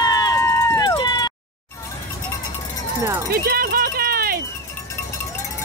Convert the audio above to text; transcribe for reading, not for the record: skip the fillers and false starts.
Good job! No. Good job, Hawkeyes!